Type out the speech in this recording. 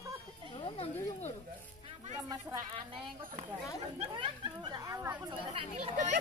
Oh, nang ndi ngono? Kemesraane kok.